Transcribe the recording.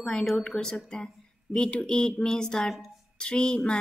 Find out कर सकते हैं। B to E, it means that 3।